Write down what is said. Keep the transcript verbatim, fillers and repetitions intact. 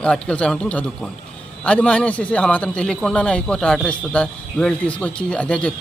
Article seventeen చదువుకోండి. అది మానేసేసి ఆ మాత్రం తెలియకుండానే high court order ఇస్తుందా? వీళ్ళు తీసుకొచ్చి అదే చెప్తారు.